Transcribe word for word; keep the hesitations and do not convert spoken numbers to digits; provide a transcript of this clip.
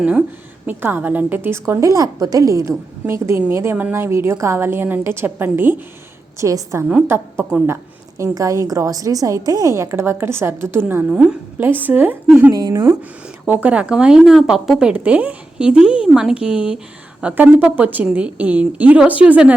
మీకు కావాలంటే తీసుకోండి, లేకపోతే లేదు. మీకు దీని మీద ఏమన్నా వీడియో కావాలి అని అంటే చెప్పండి, చేస్తాను తప్పకుండా. ఇంకా ఈ గ్రాసరీస్ అయితే ఎక్కడవక్కడ సర్దుతున్నాను. ప్లస్ నేను ఒక రకమైన పప్పు పెడితే ఇది మనకి కందిపప్పు వచ్చింది. ఈ ఈరోజు చూసాను.